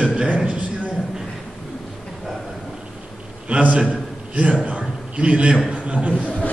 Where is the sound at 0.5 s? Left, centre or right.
Right.